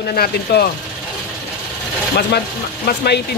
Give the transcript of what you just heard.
Na natin to. Mas maintindihan.